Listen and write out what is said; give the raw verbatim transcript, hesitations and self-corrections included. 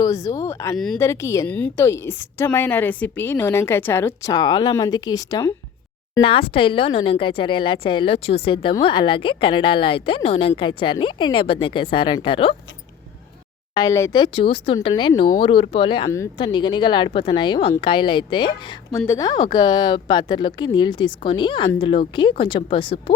రోజు అందరికీ ఎంతో ఇష్టమైన రెసిపీ నూనెంకాయ చారు, చాలామందికి ఇష్టం. నా స్టైల్లో నూనెంకాయ చారు ఎలా చేయాలో చూసేద్దాము. అలాగే కన్నడలో అయితే నూనెంకాయ చారుని ఎಣ್ಣె బదనకాయ చారు అంటారు. వంకాయలు అయితే చూస్తుంటేనే నోరు ఊరిపోలే, అంత నిగనిగలాడిపోతున్నాయి వంకాయలు అయితే. ముందుగా ఒక పాత్రలోకి నీళ్ళు తీసుకొని అందులోకి కొంచెం పసుపు.